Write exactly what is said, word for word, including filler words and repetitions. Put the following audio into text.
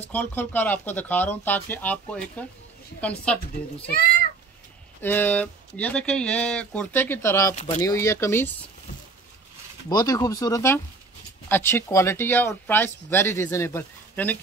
खोल खोल कर आपको दिखा रहा हूँ ताकि आपको एक कंसेप्ट दे दूँ सिर्फ। ये देखें, ये कुर्ते की तरह बनी हुई है कमीज़, बहुत ही खूबसूरत है, अच्छी क्वालिटी है और price very reasonable, यानी।